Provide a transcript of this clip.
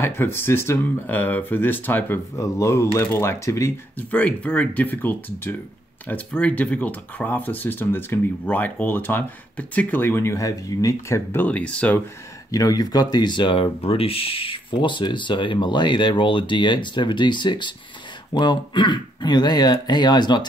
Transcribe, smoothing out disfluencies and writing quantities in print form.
Type of system for this type of low-level activity is very, very difficult to do. It's very difficult to craft a system that's going to be right all the time, particularly when you have unique capabilities. So, you know, you've got these British forces in Malay, they roll a D8 instead of a D6. Well, you know, AI is not